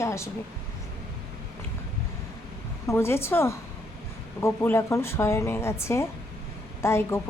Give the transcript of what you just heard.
আসবে, বুঝেছো? গোপুল এখন শয়নে গেছে, তাই গোপুল।